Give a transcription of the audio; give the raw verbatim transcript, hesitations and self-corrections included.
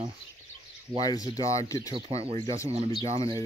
Why does a dog get to a point where he doesn't want to be dominated?